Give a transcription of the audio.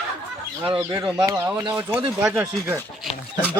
મારો બેટો મારો આવો ને આવો ચોથી પાછો શીખે. ધંધો.